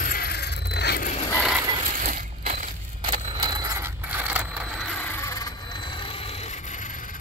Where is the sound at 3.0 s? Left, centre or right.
Centre.